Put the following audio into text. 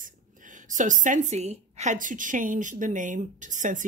So Scentsy had to change the name to Scentsy.